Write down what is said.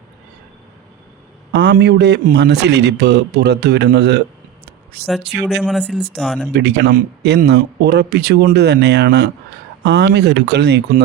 ആമിയുടെ മനസ്സിലിരിപ്പ് പുറത്തു വരുന്നത്. സച്ചിയുടെ മനസ്സിൽ സ്ഥാനം പിടിക്കണം എന്ന് ഉറപ്പിച്ചുകൊണ്ട് തന്നെയാണ് ആമി കരുക്കൾ നീക്കുന്നത്.